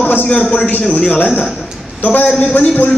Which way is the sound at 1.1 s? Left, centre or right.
Left.